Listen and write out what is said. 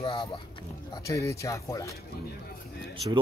Baaba ate era ekyakola.